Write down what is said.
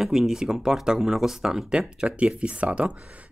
Quindi si comporta come una costante, cioè t è fissato.